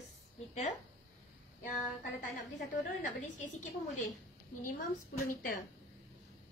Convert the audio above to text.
Meter. Yang kalau tak nak beli satu roll, nak beli sikit-sikit pun boleh. Minimum 10 meter.